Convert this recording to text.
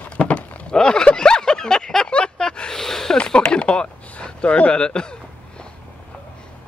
That's fucking hot. Don't worry about it.